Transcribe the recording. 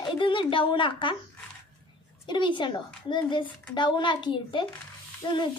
ഇതൊന്ന് ഡൗൺ ആക്കാം. ഒരു പീസ് ഉണ്ടോ, ഇതൊന്ന് ജസ്റ്റ് ഡൗൺ ആക്കിയിട്ട് ഇതൊന്ന്.